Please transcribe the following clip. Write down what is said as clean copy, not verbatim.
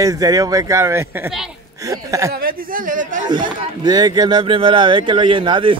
¿En serio fue, Carmen? Dije que no es primera vez que lo llenaste.